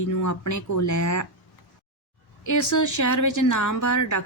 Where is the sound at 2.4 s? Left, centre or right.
Left.